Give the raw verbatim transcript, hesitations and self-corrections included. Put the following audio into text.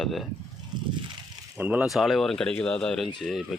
அது முன்பெல்லாம் சாலை ஓரம் கிடைக்கிறதா தான் இருந்துச்சு. இப்போ.